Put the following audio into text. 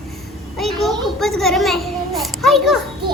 ऐ गो, खूपच गरम आहे. हाय गो.